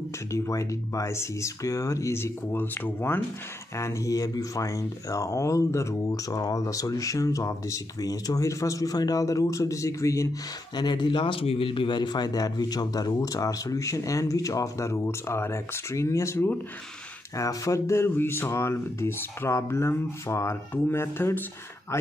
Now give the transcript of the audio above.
Divided by c square is equals to 1, and here we find all the roots or all the solutions of this equation. So here first we find all the roots of this equation, and at the last we will be verify that which of the roots are solution and which of the roots are extraneous root. Further we solve this problem for two methods.